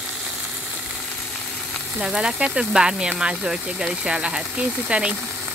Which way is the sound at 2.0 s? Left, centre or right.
Centre.